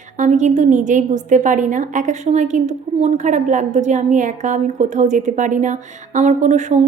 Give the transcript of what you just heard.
আমি কিন্তু নিজেই বুঝতে পারি না। এক এক সময় কিন্তু খুব মন খারাপ লাগতো যে আমি একা, আমি কোথাও যেতে পারি না, আমার কোনো সঙ্গী।